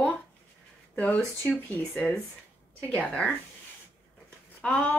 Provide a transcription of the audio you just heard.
Those two pieces together. All